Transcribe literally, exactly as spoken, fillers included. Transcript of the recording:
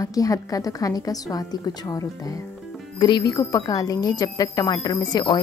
माँ के हाथ का तो खाने का स्वाद ही कुछ और होता है। ग्रेवी को पका लेंगे जब तक टमाटर में से ऑयल।